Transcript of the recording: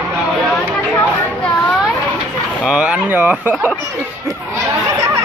Anh rồi. Ờ, anh rồi.